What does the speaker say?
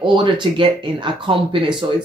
order to get in a company. So it's